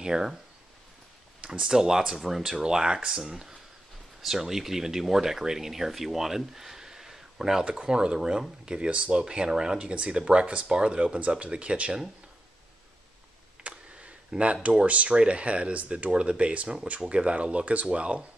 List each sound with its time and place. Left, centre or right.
0.0 s speech: centre
1.4 s speech: centre
13.7 s a sound: right
14.4 s speech: right